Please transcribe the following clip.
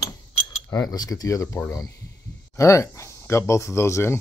All right, let's get the other part on. All right, got both of those in.